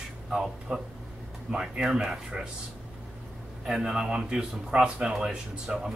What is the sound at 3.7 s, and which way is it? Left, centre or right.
Speech, centre.